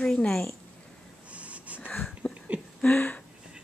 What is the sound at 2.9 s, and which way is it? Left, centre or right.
Speech, left.